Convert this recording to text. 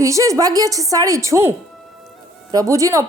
વિશેષ ભાગ્યશાળી છું. પ્રભુજીનો.